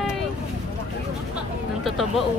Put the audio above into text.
Ang tataba oh.